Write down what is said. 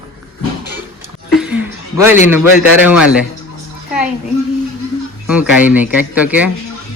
બોલ એનું બોલ, તારે હું હાલે? કાંઈ નહીં. હું કાંઈ નહીં, કંઈક તો કે.